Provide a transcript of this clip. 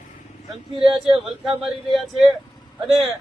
ઝંખી રહ્યા છે, વલખા મારી રહ્યા છે અને.